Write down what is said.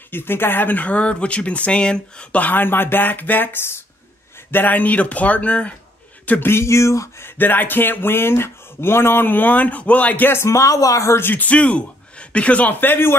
You think I haven't heard what you've been saying behind my back, Vex? That I need a partner to beat you? That I can't win one-on-one? Well, I guess Mawa heard you too. Because on February